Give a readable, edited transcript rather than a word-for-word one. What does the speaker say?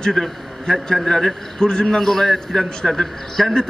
Kendileri turizmden dolayı etkilenmişlerdir. Kendi